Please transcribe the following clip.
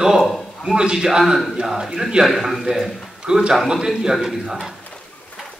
무너지지 않았냐 이런 이야기를 하는데 그거 잘못된 이야기입니다.